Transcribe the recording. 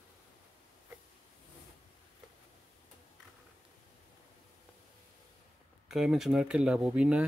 Cabe mencionar que la bobina